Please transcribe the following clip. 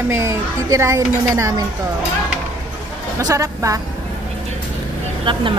Kami, titirahin muna namin to. Masarap ba? Sarap naman.